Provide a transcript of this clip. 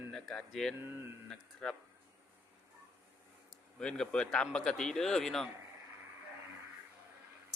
อากาศเย็นนะครับ มื้อก็เปิดตามปกติเด้อพี่น้อง